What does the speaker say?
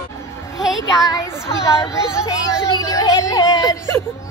Hey guys, we got our wrist tapes and we can do hand in hand.